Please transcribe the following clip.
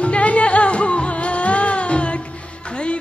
أنا أهواك.